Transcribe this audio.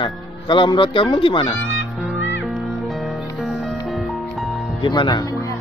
Kalau menurut kamu gimana? Gimana?